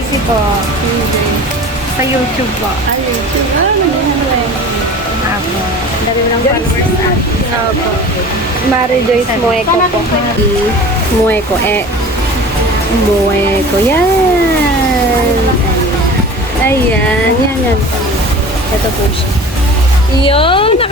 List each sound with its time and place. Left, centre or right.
20.2 s speech: centre